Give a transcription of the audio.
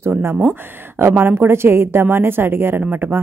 ఉన్నాము, మనం కూడా చేయిద్దామా అనేసి అడిగారనమాట మా.